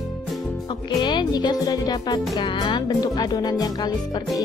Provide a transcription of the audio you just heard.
Oke, jika sudah didapatkan bentuk adonan yang kalis seperti